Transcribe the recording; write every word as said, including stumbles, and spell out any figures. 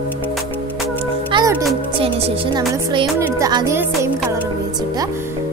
അതൊട്ടിച്ചതിന് ശേഷം നമ്മൾ ഫ്രെയിമിനെടുത്ത അതേ സെയിം കളർ ഉപയോഗിച്ചിട്ട്.